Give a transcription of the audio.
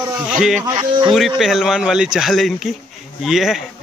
ये पूरी पहलवान वाली चाल है इनकी। ये।